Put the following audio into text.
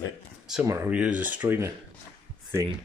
Somewhere here's a strainer thing.